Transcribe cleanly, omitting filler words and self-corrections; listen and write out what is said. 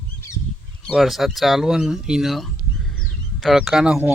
વરસાદ ચાલુ ને એને તડકાના.